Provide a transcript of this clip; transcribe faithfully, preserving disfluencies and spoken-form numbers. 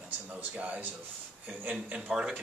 In those guys of, and, and part of it can.